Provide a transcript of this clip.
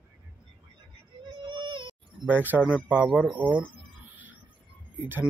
Back side में power और।